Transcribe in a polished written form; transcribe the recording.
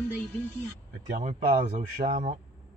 Mettiamo in pausa, usciamo.